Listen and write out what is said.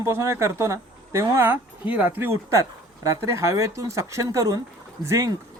Compost करतो ना, तेव्हा ही रात्री उठतात. रात्री हवेतून सक्शन करून झिंक.